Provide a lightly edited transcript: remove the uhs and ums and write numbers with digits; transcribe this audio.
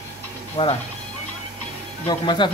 Voilà. Ils ont commencé à faire.